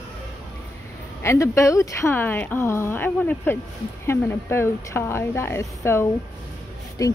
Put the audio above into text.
And the bow tie. Oh, I want to put him in a bow tie. That is so stinky.